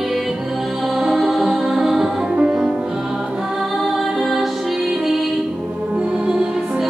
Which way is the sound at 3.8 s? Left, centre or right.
Centre.